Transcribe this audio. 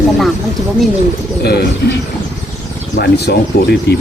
แต่น้ำมันสิบ่มีหนึ่ง เออ บาดนี้สองตัวที่ตี